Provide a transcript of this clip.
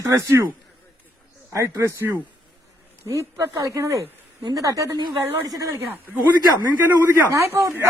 Trust you, I trust you. നീ ഇപ്പൊ കളിക്കണതേ നിന്റെ തട്ടകത്തിൽ നീ വെള്ളം അടിച്ചിട്ട് കളിക്കണ. ഊതിക്കാം, നിങ്ങൾക്ക് തന്നെ ഊതിക്കാം. ഞാൻ ഇപ്പൊ.